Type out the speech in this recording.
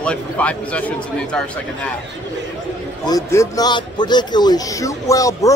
Led for 5 possessions in the entire second half. They did not particularly shoot well.